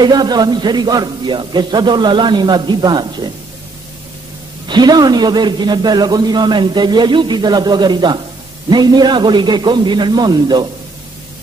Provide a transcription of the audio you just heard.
Hai dato la misericordia che sadolla l'anima di pace. Sidonio, Vergine bella, continuamente gli aiuti della tua carità nei miracoli che compi nel mondo.